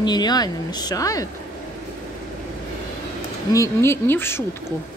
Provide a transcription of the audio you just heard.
Мне реально мешают. Не в шутку.